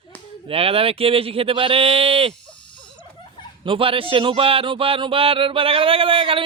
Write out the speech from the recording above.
দেখা যাবে কে বেশি খেতে পারে। নুপার এসছে, নুপার নুপার নুপার নুপার, দেখা যাবে, দেখা যাবে।